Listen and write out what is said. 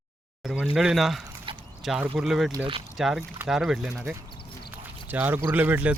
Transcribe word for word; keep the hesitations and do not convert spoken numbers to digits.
तर मंडळी ना, चार कुर्ले भेटलेत. चार चार भेटले ना रे? चार कुर्ले भेटलेत.